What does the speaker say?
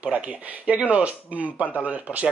Por aquí. Y aquí unos pantalones por si